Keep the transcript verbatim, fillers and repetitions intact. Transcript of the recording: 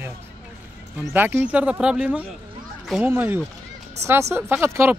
Mana dokumentlarda problema umuman yo'q. Qisqasi, faqat korobka.